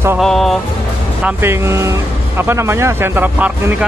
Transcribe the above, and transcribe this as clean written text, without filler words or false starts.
Soho samping apa namanya Central Park ini kan.